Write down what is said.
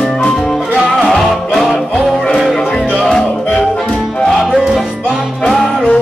I got a hot rod Ford and a $2 bill. I know a spot right.